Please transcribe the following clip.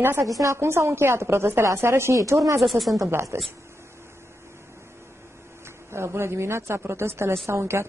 Dimineața, Cristina, cum s-au încheiat protestele aseară și ce urmează să se întâmple astăzi? Bună dimineața! Protestele s-au încheiat.